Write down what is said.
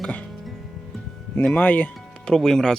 Немає. Пробуємо разом.